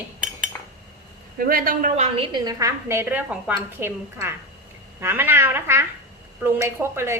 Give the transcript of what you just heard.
เพื่อนๆต้องระวังนิดนึงนะคะ ในเรื่องของความเค็มค่ะ น้ำมะนาวนะคะ ปรุงในครกไปเลย